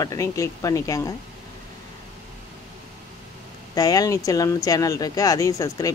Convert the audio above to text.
பட்டனையும் கிளிக் பண்ணிக்கோங்க. தயாளினி செல்லம் சேனல் இருக்குது, அதையும் சப்ஸ்கிரைப்.